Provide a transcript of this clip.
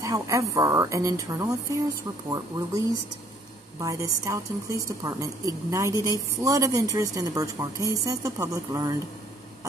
However, an internal affairs report released by the Stoughton Police Department ignited a flood of interest in the Birchmore case as the public learned